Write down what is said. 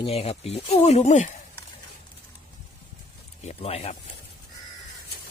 ไงครับปีโอ้ยหลุดมือ เรียบร้อยครับ